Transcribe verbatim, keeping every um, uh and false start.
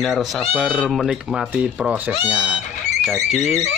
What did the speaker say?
Sabar menikmati prosesnya. Jadi.